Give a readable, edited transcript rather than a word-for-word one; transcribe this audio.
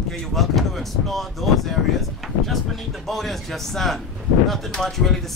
Okay, you're welcome to explore those areas. Just beneath the boat is just sand. Nothing much really to